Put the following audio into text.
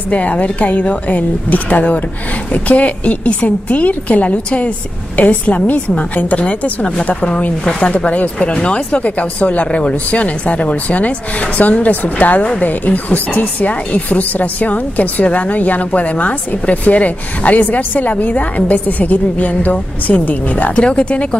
De haber caído el dictador y sentir que la lucha es la misma. Internet es una plataforma muy importante para ellos, pero no es lo que causó las revoluciones. Las revoluciones son resultado de injusticia y frustración que el ciudadano ya no puede más y prefiere arriesgarse la vida en vez de seguir viviendo sin dignidad. Creo que tiene